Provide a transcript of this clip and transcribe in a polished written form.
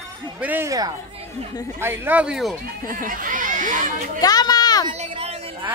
Brilla. I love you. ¡Cama!